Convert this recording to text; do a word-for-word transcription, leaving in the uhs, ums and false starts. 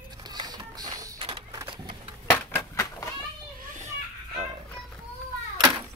Fifty-six. Alright.